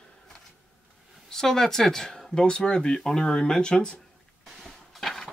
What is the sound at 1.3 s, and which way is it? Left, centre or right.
Speech, centre.